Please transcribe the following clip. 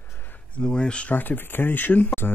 In the way of stratification. So